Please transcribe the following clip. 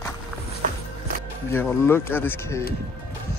Yo, look at this cave.